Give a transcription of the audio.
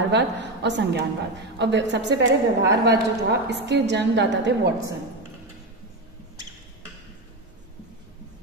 व्यवहारवाद और संज्ञानवाद। और सबसे पहले व्यवहारवाद जो था इसके जन्मदाता थे वॉटसन।